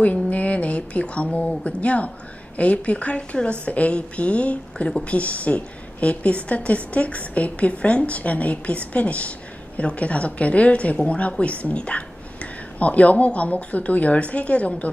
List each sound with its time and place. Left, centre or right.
0.0 s a woman's voice: left